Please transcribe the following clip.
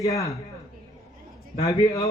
घ्या. दहावी अ.